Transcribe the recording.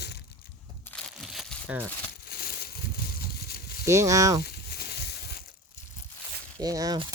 เก่งเอา เก่งเอา